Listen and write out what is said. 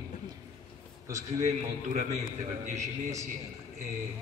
Lo scrivemmo duramente per 10 mesi e